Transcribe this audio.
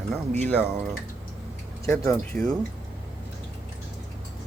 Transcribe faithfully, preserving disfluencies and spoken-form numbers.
နော်မီးလောင်အောင်လို့ကြက်သွန်ဖြူ။